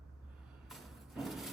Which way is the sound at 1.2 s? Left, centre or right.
Centre.